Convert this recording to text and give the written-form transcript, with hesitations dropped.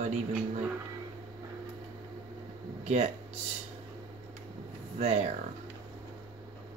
I'd even, like, get there.